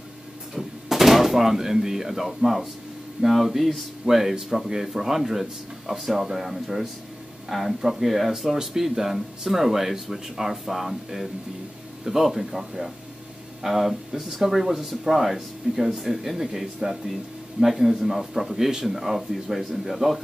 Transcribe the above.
are found in the adult mouse. Now, these waves propagate for hundreds of cell diameters and propagate at a slower speed than similar waves which are found in the developing cochlea. This discovery was a surprise because it indicates that the mechanism of propagation of these waves in the adult